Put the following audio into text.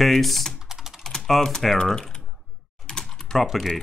Case of error, propagate.